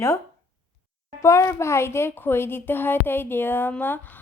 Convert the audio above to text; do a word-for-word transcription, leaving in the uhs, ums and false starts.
তারপর ভাইদের খই দিতে হয়, তাই দেওয়ামা।